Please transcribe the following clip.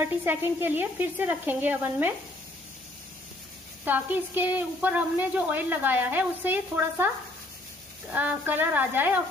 30 second के लिए फिर से रखेंगे ओवन में, ताकि इसके ऊपर हमने जो ऑयल लगाया है उससे ये थोड़ा सा कलर आ जाए और